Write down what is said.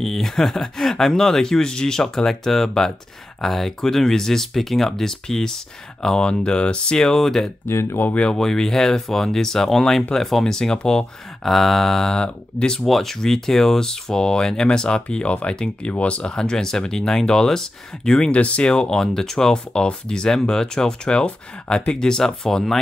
I'm not a huge G-Shock collector, but I couldn't resist picking up this piece on the sale that we have on this online platform in Singapore. This watch retails for an MSRP of, I think it was $179. During the sale on the 12th of December, 12/12, I picked this up for